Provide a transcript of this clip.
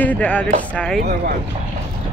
The other side.